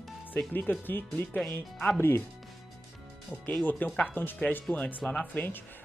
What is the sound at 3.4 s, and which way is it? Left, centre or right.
Speech, left.